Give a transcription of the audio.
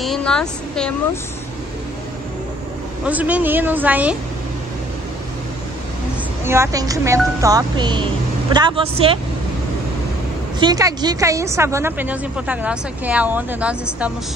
E nós temos os meninos aí. E o atendimento top. Pra você, fica a dica aí, Savana Pneus em Ponta Grossa, que é onde nós estamos.